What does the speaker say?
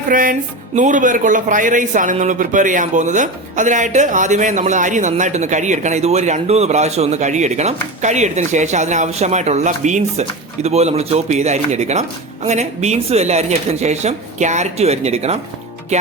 Friends, 100 പേർക്കുള്ള fry rice ആണ് നമ്മൾ പ്രിപ്പയർ ചെയ്യാൻ പോകുന്നത്. അതിനായിട്ട് ആദ്യമേ നമ്മൾ അരി നന്നായിട്ടൊന്ന് കഴുകിയെടുക്കണം. ഇതുപോലെ 2-3 പ്രാവശ്യം ഒന്ന് കഴുകിയെടുക്കണം. കഴുകിയെടുത്തതിന് ശേഷം അതിനാവശ്യമായിട്ടുള്ള ബീൻസ് ഇതുപോലെ നമ്മൾ ചോപ്പ് ചെയ്ത് അരിഞ്ഞെടുക്കണം. അങ്ങനെ ബീൻസും എല്ലാം അരിഞ്ഞെടുത്തതിന് ശേഷം ക്യാരറ്റും അരിഞ്ഞെടുക്കണം.